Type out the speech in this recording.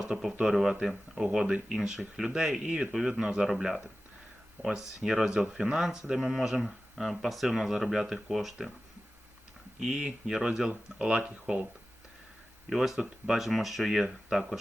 Повторювати угоди інших людей і, відповідно, заробляти. Ось є розділ "Фінанси", де ми можемо пасивно заробляти кошти. І є розділ Lucky Hold. І ось тут бачимо, що є також.